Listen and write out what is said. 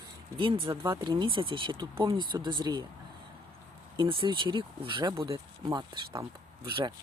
Він за 2-3 місяці ще тут повністю дозріє. І на слідуючий рік вже буде мати штамб. Вже.